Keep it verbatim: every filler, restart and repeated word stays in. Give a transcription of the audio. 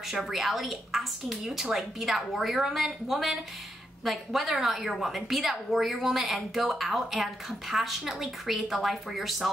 Of reality asking you to like be that warrior woman, woman, like whether or not you're a woman, be that warrior woman and go out and compassionately create the life for yourself.